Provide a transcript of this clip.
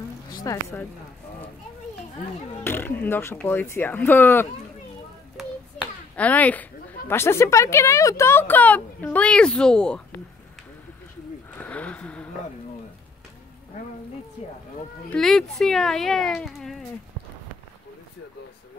Šta je sad? Došla policija. Eno ih. Pa šta se parkiraju toliko blizu? Policija je. Policija.